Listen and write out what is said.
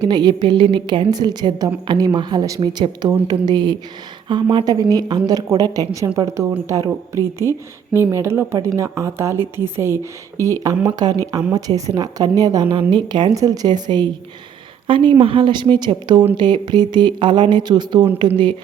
ఈ పెళ్ళిని క్యాన్సిల్ చేద్దాం అని మహాలక్ష్మి చెప్తూ ఉంటుంది. ఆ మాట విని అందరు కూడా టెన్షన్ పడుతూ ఉంటారు. ప్రీతి, నీ మెడలో పడిన ఆ తాళి తీసేయి, ఈ అమ్మ కాని అమ్మ చేసిన కన్యాదానాన్ని క్యాన్సిల్ చేసేయి అని మహాలక్ష్మి చెప్తూ ఉంటే ప్రీతి అలానే చూస్తూ ఉంటుంది.